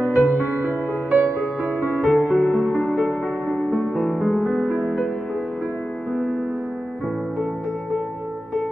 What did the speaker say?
(no speech)